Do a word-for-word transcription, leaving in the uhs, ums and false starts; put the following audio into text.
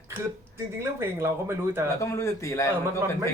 คือจริง ๆ เรื่องเพลงเราก็ไม่รู้จะ เราก็ไม่รู้จะติอะไร เออมัน มันก็เป็นเพลง